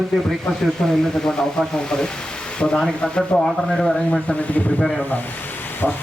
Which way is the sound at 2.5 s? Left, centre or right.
Centre.